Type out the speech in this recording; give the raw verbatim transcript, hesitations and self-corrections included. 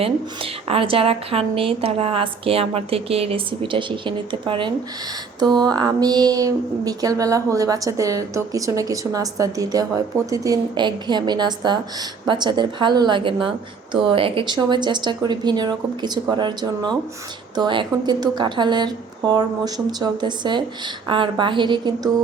আর যারা খাননি তারা আজকে আমার থেকে এই রেসিপিটা শিখে নিতে পারেন। তো আমি বিকেলবেলা হলে বাচ্চাদের তো কিছু না কিছু নাস্তা দিতে হয়, প্রতিদিন একঘেয়েমি নাস্তা বাচ্চাদের ভালো লাগে না। তো এক এক সময় চেষ্টা করি ভিন্ন রকম কিছু করার জন্য। তো এখন কিন্তু কাঁঠালের ভর মৌসুম চলতেছে, আর বাহিরে কিন্তু।